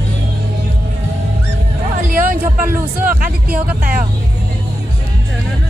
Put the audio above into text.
Liu cho ba lù sữa cái đi tiêu cái tèo.